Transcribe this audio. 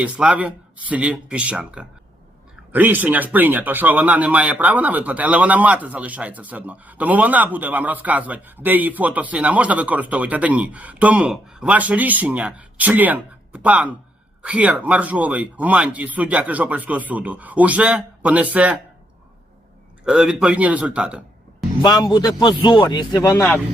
Славі в селі Піщанка. Рішення ж прийнято, що вона не має права на виплати, але вона мати залишається все одно. Тому вона буде вам розказувати, де її фото сина можна використовувати, а де ні. Тому ваше рішення, член, пан Хер Маржовий в мантії суддя Крижопольського суду, уже понесе відповідні результати. Вам буде позор, якщо вона.